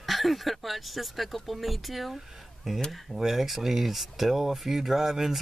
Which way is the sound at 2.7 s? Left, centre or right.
Centre.